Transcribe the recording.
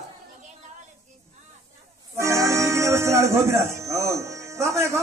ఒకనాడు వీధిలో వస్తున్నాడు గోపిరాజు. గోపయ్య.